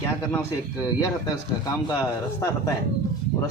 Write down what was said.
क्या करना, उसे एक यह रहता है, उसका काम का रास्ता रहता है। वो।